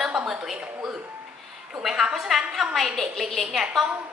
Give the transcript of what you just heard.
ริ่มประเมินตัวเองกับผู้อื่น ถูกไหมคะ เพราะฉะนั้นทำไมเด็กเล็กๆเนี่ยต้อง